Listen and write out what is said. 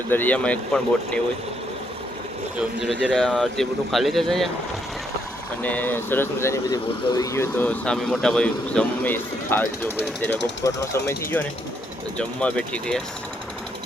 દરિયામાં એક પણ બોટ નહીં હોય. તો જો મિત્રો, જ્યારે અડધી બોટું ખાલી થશે અહીંયા અને સરસ મજાની બધી બોટો આવી ગઈ. તો સામે મોટા ભાઈ જમે ખાસ. જો બધું અત્યારે બપોરનો સમય થઈ ગયો ને, તો જમવા બેઠી ગયા.